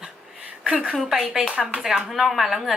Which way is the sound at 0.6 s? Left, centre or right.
Centre.